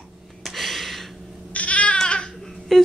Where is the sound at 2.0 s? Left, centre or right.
Centre.